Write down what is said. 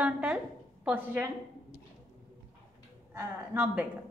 Horizontal position knob එක.